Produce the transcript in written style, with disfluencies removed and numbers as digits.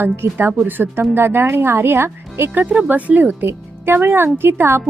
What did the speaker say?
अंकिता, पुरुषोत्तम दादा आणि आर्या एकत्र बसले होते. त्यावेळी अंकिता.